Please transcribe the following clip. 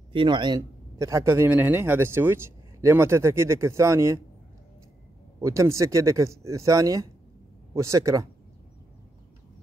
في نوعين تتحكم فيه من هنا، هذا ال switch لما تترك يدك الثانية وتمسك يدك الثانية والسكرة.